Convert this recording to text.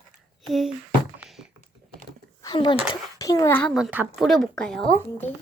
한번 토핑을 한번 다 뿌려볼까요? 근데.